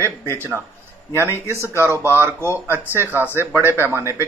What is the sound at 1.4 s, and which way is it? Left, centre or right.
Speech, right.